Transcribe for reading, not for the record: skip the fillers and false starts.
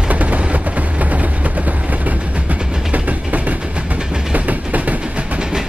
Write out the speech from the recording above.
(no speech)